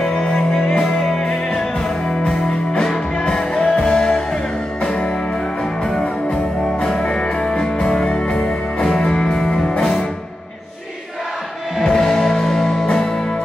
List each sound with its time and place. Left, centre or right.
0.0 s music: centre
4.8 s music: left
6.8 s music: centre
11.8 s music: centre